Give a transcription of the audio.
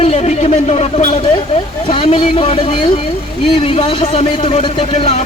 ലഭിക്കുമെന്ന് ഉറപ്പുള്ളത് ഫാമിലി കോടതിയിൽ ഈ വിവാഹ സമയത്ത് കൊടുത്തിട്ടുള്ള.